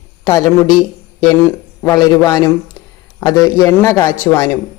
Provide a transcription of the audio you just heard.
തലമുടി വളരുവാനും അത് എണ്ണ കാച്ചുവാനും.